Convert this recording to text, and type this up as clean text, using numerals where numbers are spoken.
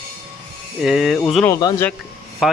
Uzun oldu ancak.